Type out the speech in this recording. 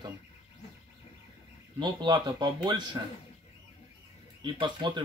Но плата побольше. И посмотрим.